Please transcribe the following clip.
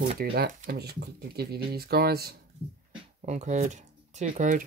Before we do that, let me just quickly give you these guys. One code, two code.